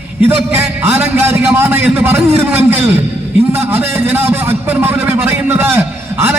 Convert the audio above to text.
ഇതൊക്കെ ആലങ്കാരികമാണ് എന്ന് പറഞ്ഞിരുന്നുവെങ്കിൽ ഇന്ന് അതേ ജനാബ് അക്ബർ മൗലവി പറയുന്നത്.